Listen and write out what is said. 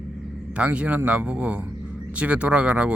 당신은 나보고 집에 돌아가라고.